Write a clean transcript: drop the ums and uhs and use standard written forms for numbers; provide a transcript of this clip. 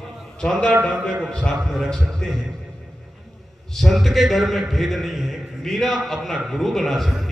चौंदा डांबे को साथ में रख सकते हैं। संत के घर में भेद नहीं है। मीरा अपना गुरु बना सकती।